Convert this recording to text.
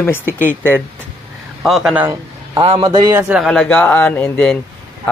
Domesticated. Oh, kanang madali lang silang alagaan and then.